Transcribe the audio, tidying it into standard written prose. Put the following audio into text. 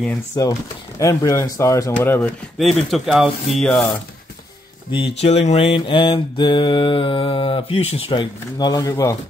So, and Brilliant Stars and whatever. They even took out the Chilling Reign and the Fusion Strike. No longer, well,